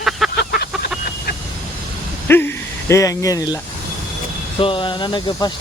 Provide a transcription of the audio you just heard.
ಏ, ಹಂಗೇನಿಲ್ಲ. ಸೊ ನನಗೆ ಫಸ್ಟ್.